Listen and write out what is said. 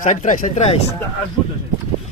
Sai de trás, sai de trás. Ajuda, gente.